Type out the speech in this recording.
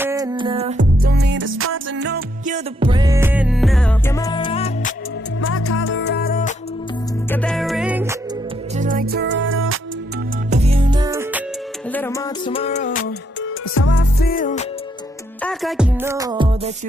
Now. Don't need a sponsor, no, you're the brand now. You're my rock, my Colorado. Got that ring, just like Toronto. Love you now, a little more tomorrow. That's how I feel. Act like you know that you.